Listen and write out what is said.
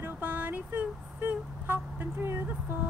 Little bunny foo foo hopping through the forest.